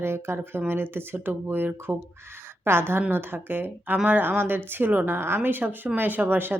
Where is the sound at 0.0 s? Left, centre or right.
Right.